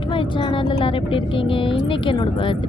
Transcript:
My channel. எல்லோரும் எப்படி இருக்கீங்க? இன்றைக்கி என்னோடய பர்த்டே.